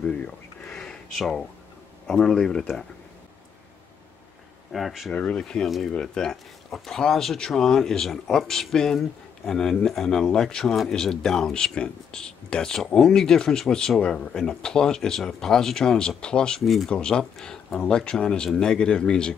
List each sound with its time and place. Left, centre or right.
0.0 s speech: left
1.1 s speech: centre
2.0 s speech: centre
4.7 s speech: centre
5.1 s speech: left
16.6 s speech: centre
16.9 s speech: centre